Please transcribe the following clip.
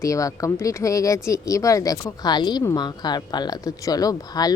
দেওয়া কমপ্লিট হয়ে গেছে। এবার দেখো খালি মাখার পালা। তো চলো ভালো।